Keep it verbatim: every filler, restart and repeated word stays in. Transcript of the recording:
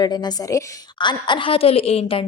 అయినా సరే. అర్హతలు ఏంటంటే.